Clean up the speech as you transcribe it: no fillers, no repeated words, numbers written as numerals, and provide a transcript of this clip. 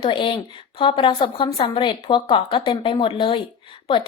ตัวเอง พอประสบความสำเร็จพวกเกาะก็เต็มไปหมดเลย เปิด